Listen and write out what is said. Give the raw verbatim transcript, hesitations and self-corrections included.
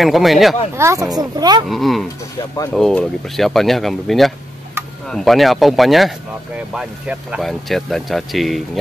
Komen ya. Oh, subscribe. Mm-mm. Persiapan. Oh, lagi persiapan ya Kang Pipin ya. Umpannya apa umpannya? Pakai bancet lah. Bancet dan cacing.